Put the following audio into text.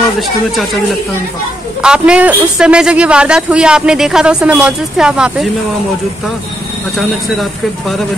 और रिश्ते में चाचा भी लगता है उनका। आपने उस समय जब ये वारदात हुई आपने देखा था, उस समय मौजूद थे आप वहाँ पे? जी, मैं वहाँ मौजूद था। अचानक से रात के 12 बजे।